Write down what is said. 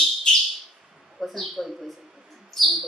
कैसन कोई कैसन।